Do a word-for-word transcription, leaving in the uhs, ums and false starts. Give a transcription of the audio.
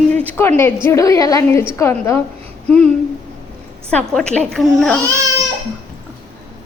నిల్చుకోండి చూడు ఎలా నిల్చుకుందో, సపోర్ట్ లేకుండా.